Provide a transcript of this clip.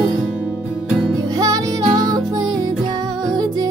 You had it all planned out,